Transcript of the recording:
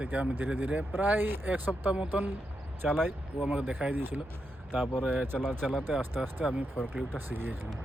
থেকে আমি ধীরে ধীরে প্রায় এক সপ্তাহ মতন চালাই, ও আমাকে দেখাই দিয়েছিল। তারপরে চালাতে আস্তে আস্তে আমি ফরকলিফটটা শিখে গেছিলাম।